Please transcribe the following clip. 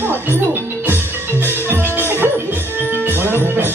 อดนะลูก พอแล้วแม่